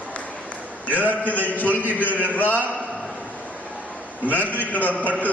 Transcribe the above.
எதற்கு இதை சொல்கின்றேன் என்றால், நன்றி கடன் பட்டு.